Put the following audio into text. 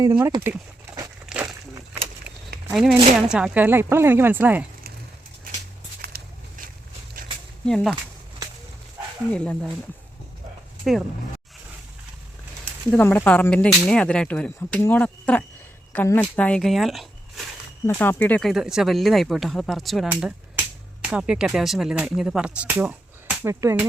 ഇതും കൂടെ കിട്ടി. അതിന് വേണ്ടിയാണ് ചാക്കല്ല. ഇപ്പോഴല്ലേ എനിക്ക് മനസ്സിലായേ. ഇനി ഉണ്ടോ? ഇനിയില്ല, എന്തായാലും തീർന്നു. ഇത് നമ്മുടെ പറമ്പിന്റെ ഇങ്ങേ അതിരായിട്ട് വരും. അപ്പം ഇങ്ങോട്ടത്ര കണ്ണെത്തായികയാൽ എന്താ കാപ്പിയുടെയൊക്കെ ഇത് ഇച്ചിരി വലുതായി പോയിട്ടോ. അത് പറിച്ചു വിടാണ്ട് കാപ്പിയൊക്കെ അത്യാവശ്യം വലുതായി. ഇനി ഇത് പറിച്ചോ വെട്ടുമോ എങ്ങനെ?